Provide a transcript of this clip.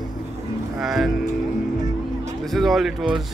And this is all it was.